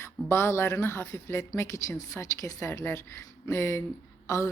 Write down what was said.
Bağlarını hafifletmek için saç keserler. Ağır.